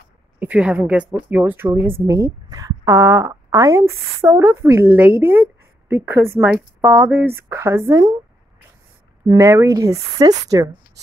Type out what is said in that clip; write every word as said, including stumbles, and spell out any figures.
If you haven't guessed, what yours truly is me. Uh, I am sort of related because my father's cousin married his sister.